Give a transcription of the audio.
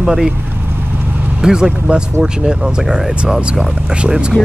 Somebody who's like less fortunate, and I was like, all right, so I'll just go with Ashley. It's cool.